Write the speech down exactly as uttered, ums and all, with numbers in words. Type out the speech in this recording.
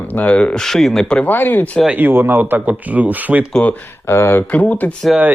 Шини приварюються, і вона отак от швидко е, крутиться.